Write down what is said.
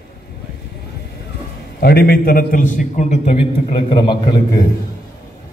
அடிமைத்தனத்தில் சிக்குண்டு தவித்து கிடக்கிற மக்களுக்கு.